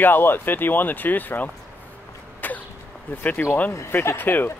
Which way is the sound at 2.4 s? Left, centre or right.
Left.